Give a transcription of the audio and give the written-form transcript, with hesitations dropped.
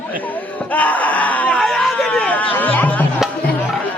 நியாயாதிபதி.